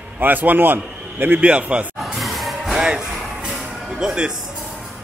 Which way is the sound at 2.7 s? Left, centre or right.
Centre.